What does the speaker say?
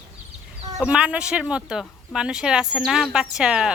ও মানুষের মতো, মানুষের আছে না বাচ্চা।